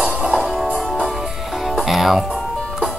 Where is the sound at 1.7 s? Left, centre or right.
Centre.